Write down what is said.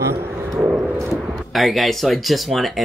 Alright guys, so I just want to end